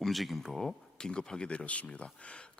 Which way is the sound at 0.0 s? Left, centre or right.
Centre.